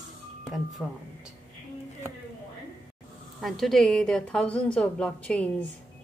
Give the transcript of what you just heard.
Confirmed. And today there are thousands of blockchains.